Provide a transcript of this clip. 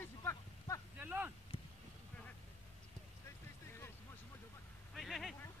Back, back. Alone. Stay, stay, stay. Hey, hey, hey.